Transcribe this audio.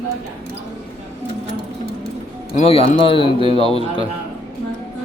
음악이 안 나와야 되는데 나오질까?